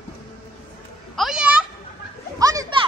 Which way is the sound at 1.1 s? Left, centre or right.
Centre.